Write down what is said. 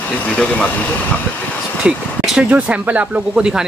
इस वीडियो के माध्यम से आप तक दिखा सकते हैं। ठीक है, नेक्स्ट जो सैंपल आप लोगों को दिखाने।